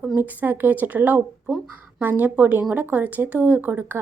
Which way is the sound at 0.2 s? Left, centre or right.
Right.